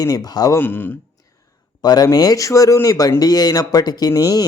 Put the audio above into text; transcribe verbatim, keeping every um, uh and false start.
దీని భావం, పరమేశ్వరుని బండి అయినప్పటికీ.